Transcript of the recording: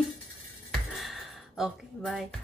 Okay, bye.